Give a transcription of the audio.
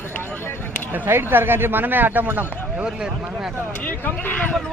Side జరగండి, మనమే అడ్డం ఉండం, ఎవరు లేరు, మనమే అడ్డం. ఈ కమిటీ మెంబర్లు.